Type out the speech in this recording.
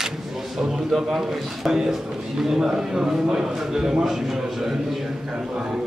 Odbudowałeś.